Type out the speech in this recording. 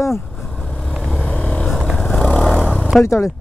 ತಳಿ ತಳಿ.